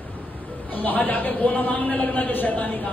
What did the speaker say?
तुम वहां जाके वो ना मांगने लगना जो शैतानी काम।